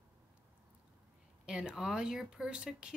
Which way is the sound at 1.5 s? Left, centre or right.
Centre.